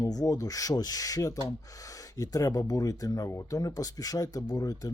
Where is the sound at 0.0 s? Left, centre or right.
Left.